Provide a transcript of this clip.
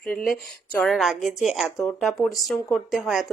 রেলে চড়ার আগে যে এতটা পরিশ্রম করতে হয়, এত।